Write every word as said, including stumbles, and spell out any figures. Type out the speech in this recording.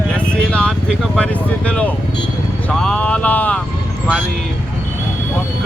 ఎస్సీల ఆర్థిక పరిస్థితులు చాలా మరి. ఒక్క.